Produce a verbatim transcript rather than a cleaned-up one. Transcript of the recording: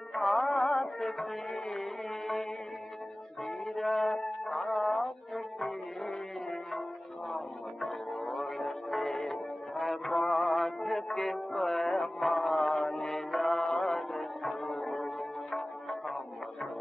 आपकी गिरा आपकी, हम तोड़ते हैं बांध के पैमान आरज़ू, हम।